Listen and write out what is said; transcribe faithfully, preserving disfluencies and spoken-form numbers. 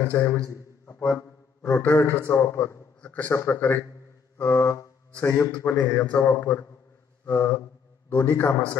ऐवजी आपण रोटावेटरचा वापर हा कशाप्रकारे संयुक्तपणे याचा वापर दोन्ही कामासाठी.